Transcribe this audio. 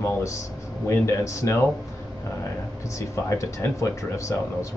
All this wind and snow. I could see 5 to 10 foot drifts out in those